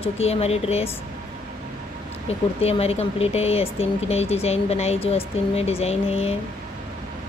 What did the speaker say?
चुकी है हमारी ड्रेस। ये कुर्ती हमारी कंप्लीट है। ये आस्तीन की नई डिज़ाइन बनाई, जो आस्तीन में डिज़ाइन है ये।